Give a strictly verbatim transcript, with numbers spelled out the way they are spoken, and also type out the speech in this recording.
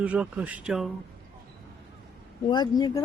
Dużo kościołów. Ładnie.